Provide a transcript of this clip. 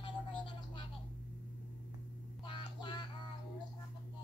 Ljubavi, nema stradanja. Da ja nisam opet.